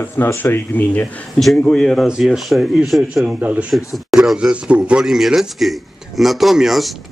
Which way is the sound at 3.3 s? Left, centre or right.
Centre.